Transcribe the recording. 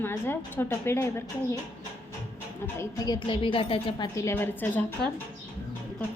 माझं छोटं पेढं आहे बरं का हे. आता इथं घेतलं आहे मी घाटाच्या पातेल्यावरचं झाकण. इथं.